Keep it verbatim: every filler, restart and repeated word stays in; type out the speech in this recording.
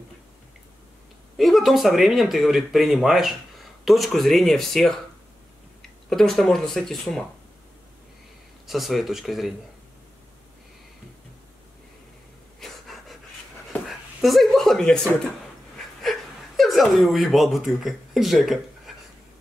И потом со временем ты, говорит, принимаешь точку зрения всех. Потому что можно сойти с ума со своей точкой зрения. Да заебала меня Света. Я взял ее и уебал бутылкой Джека.